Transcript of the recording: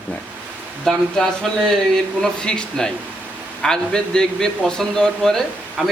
দামটা আসলে এর কোনো ফিক্সড নাই, আসবে দেখবে, পছন্দ হওয়ার পরে আমি।